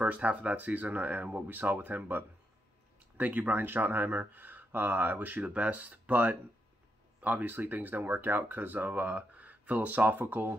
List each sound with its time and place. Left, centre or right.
0.0 s speech: right